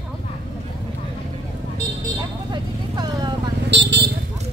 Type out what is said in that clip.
Em có thấy cái tờ bản.